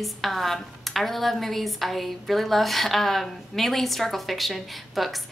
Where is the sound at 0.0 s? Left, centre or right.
Centre.